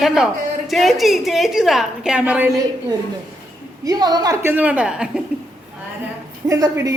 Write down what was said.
കണ്ടോ ചേച്ചി, ചേച്ചി ഇതാ ക്യാമറയിൽ വരുന്നത്. ഈ മുഖം മറക്കൊന്നും വേണ്ട. എന്താ പിടി?